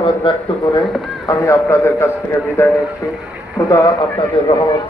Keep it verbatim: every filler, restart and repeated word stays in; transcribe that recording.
ব্যক্ত করে আমি আপনাদের কাছ থেকে বিদায় নিচ্ছি। খোদা আপনাদের রহমত।